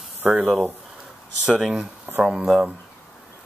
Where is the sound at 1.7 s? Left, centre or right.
Centre.